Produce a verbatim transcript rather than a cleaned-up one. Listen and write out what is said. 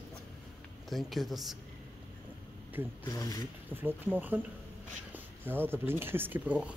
Ich denke, das könnte man gut wieder flott machen. Ja, der Blink ist gebrochen.